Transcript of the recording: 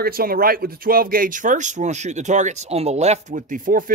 Targets on the right with the 12 gauge first. We're going to shoot the targets on the left with the 450.